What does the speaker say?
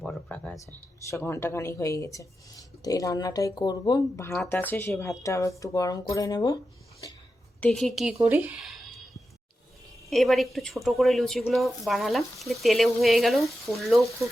বরফ রাখা আছে, সে ঘন্টাখানিক হয়ে গেছে। তো এই রান্নাটাই করব। ভাত আছে, সে ভাতটা আবার একটু গরম করে নেব, দেখি কি করি। এবার একটু ছোট করে লুচিগুলো বানালাম, তাহলে তেলেও হয়ে গেল, ফুললেও খুব।